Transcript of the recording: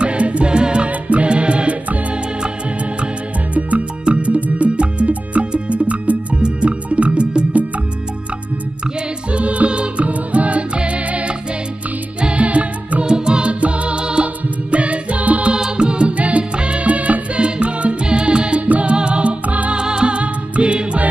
Eze, eze. Yesu bụ onye eze nke ikpe nkwụmọtọ, ezi omume, eze na onye ndokwa. Iwe.